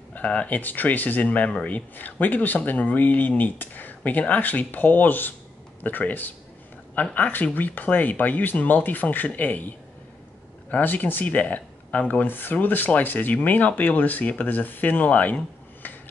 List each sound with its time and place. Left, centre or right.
0.1 s speech: left